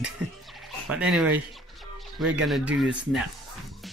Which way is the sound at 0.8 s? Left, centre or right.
Centre.